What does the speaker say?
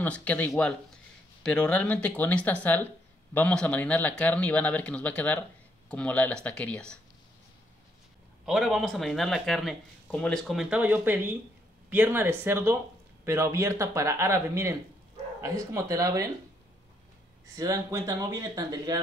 Nos queda igual, pero realmente con esta sal vamos a marinar la carne y van a ver que nos va a quedar como la de las taquerías. Ahora vamos a marinar la carne. Como les comentaba, yo pedí pierna de cerdo, pero abierta para árabe. Miren, así es como te la abren. Si se dan cuenta, no viene tan delgada.